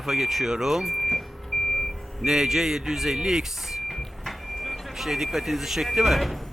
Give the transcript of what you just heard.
Geçiyorum. NC750X. Bir şey dikkatinizi çekti mi?